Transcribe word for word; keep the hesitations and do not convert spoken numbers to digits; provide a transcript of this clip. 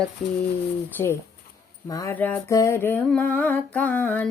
કી જય. મારા ઘરમાં કાન.